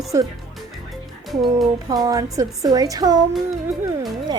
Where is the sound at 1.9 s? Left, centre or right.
Centre.